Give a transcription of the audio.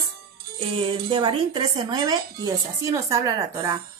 Devarim 13, 9, 10. Así nos habla la Torá.